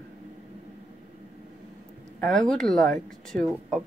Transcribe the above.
I would like to